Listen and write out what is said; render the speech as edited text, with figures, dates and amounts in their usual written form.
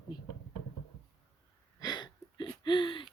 นี่